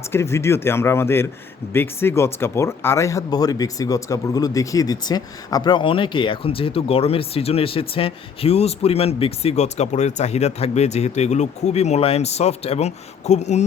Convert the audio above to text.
আজকের ভিডিওতে আমরা আমাদের বেক্সি গজ কাপড়, 2.5 হাত বহরি বেক্সি গজ কাপড়গুলো দেখিয়ে দিচ্ছি। আপনারা অনেকে এখন যেহেতু গরমের সিজন এসেছে, হিউজ পরিমাণ বেক্সি গজ কাপড়ের চাহিদা থাকবে, যেহেতু এগুলো খুবই মোলায়েম, সফট এবং খুব।